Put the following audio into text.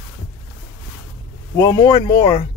Well, more and more